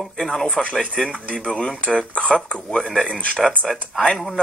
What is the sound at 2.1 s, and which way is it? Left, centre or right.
Speech, left.